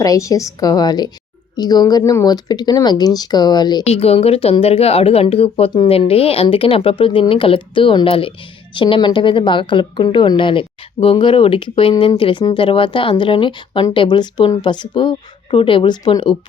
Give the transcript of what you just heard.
Fry చేసుకోవాలి. ఈ గోంగూరను మూత పెట్టుకుని మగ్గించుకోవాలి. ఈ గోంగూర తొందరగా అడుగు అంటుకుపోతుందండి. అందుకని అప్పుడప్పుడు దీన్ని కలుపుతూ ఉండాలి. చిన్న మంట మీద బాగా కలుపుకుంటూ ఉండాలి. గోంగూర ఉడికిపోయిందని తెలిసిన తర్వాత అందులోని 1 టేబుల్ స్పూన్ పసుపు, 2 టేబుల్ స్పూన్ ఉప్పు.